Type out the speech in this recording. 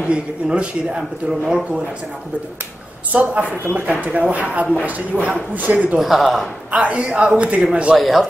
Gurigeyga iyo nolosheeda aan bedelo, nolol ka wanaagsan aan ku bedelo. South Africa markaan tagana, waxa aad maqashay iyo waxa aan kuu sheegi doono aa ugu tegay meesha. Waaya.